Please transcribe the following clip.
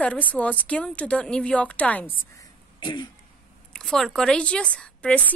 Service was given to the New York Times for courageous.